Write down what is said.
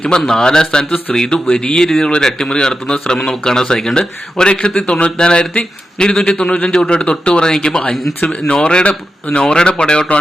നാലാം സ്ഥാനത്ത് ശ്രീതു വലിയ രീതിയിലുള്ള ഒരു അട്ടിമറി നടത്തുന്ന ശ്രമം നമുക്ക് കാണാൻ സാധിക്കുന്നുണ്ട്. 1,94,295 വോട്ടുമായിട്ട് തൊട്ട് പുറകെ നിൽക്കുമ്പോൾ നോറയുടെ പടയോട്ടമാണ്.